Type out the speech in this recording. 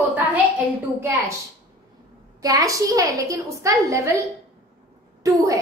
होता है L2 cache. Cash ही है लेकिन उसका लेवल 2 है।